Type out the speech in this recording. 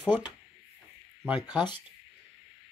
Foot, my cast.